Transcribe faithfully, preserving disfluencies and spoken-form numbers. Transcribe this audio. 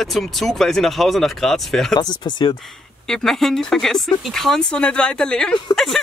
Zum Zug, weil sie nach Hause nach Graz fährt. Was ist passiert? Ich hab mein Handy vergessen. Ich kann so nicht weiterleben.